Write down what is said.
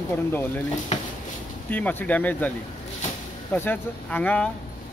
करून दवरलेली ती मातशी डॅमेज जाली. तशेंच हांगा.